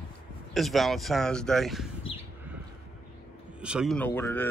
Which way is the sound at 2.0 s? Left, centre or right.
Centre.